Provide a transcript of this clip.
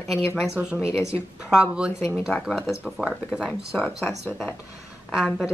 Any of my social medias, you've probably seen me talk about this before because I'm so obsessed with it. But